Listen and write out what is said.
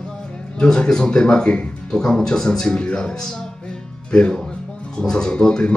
Yo sé que es un tema que toca muchas sensibilidades, pero como sacerdote no.